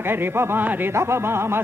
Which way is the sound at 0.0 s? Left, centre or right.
Right.